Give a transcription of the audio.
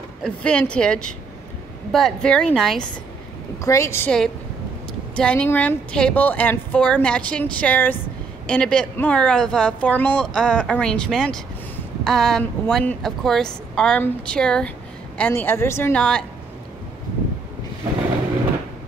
Vintage, but very nice, great shape. Dining room table and four matching chairs in a bit more of a formal arrangement. One, of course, armchair, and the others are not.